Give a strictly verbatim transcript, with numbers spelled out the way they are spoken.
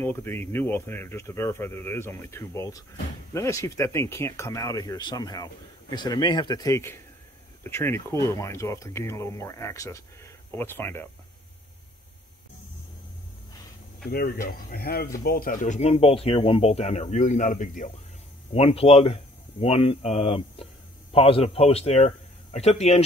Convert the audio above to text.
Look at the new alternator just to verify that it is only two bolts. And then I see if that thing can't come out of here somehow. Like I said, I may have to take the tranny cooler lines off to gain a little more access, but let's find out. So there we go. I have the bolts out. There was one bolt here, one bolt down there. Really not a big deal. One plug, one uh, positive post there. I took the engine.